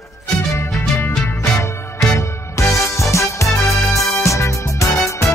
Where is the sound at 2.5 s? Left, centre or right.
Left.